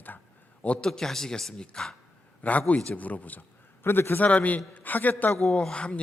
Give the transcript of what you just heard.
어떻게 하시겠습니까? 라고 이제 물어보죠. 그런데 그 사람이 하겠다고 합니까?